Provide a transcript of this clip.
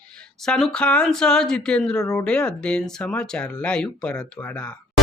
सानू खानसह जितेंद्र रोडे, अध्ययन समाचार लाईव्ह, परतवाडा.